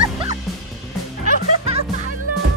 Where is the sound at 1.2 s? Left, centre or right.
Right.